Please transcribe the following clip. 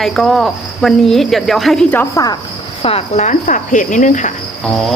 ก็วันนี้เดี๋ยวให้พี่จ๊อบฝากร้านฝากเพจนิดนึงค่ะ อ๋อ